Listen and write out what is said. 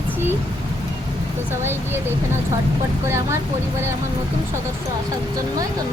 তো সবাই গিয়ে দেখে নাও ঝটপট করে আমার পরিবারে আমার নতুন সদস্য আসার জন্যই। তো।